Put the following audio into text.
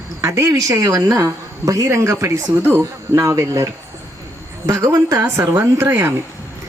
ಅದೇ ವಿಷಯವನ್ನು ಬಹಿರಂಗಪಡಿಸುವುದು ನಾವೆಲ್ಲರೂ. ಭಗವಂತ ಸರ್ವಂತ್ರಯಾಮಿ.